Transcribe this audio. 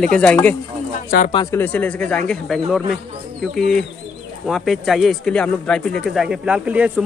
लेके जाएंगे, 4-5 किलो ऐसे लेके जाएंगे बेंगलोर में, क्योंकि वहाँ पे चाहिए, इसके लिए हम लोग ड्राई फ्रूट लेके जाएंगे। फिलहाल के लिए।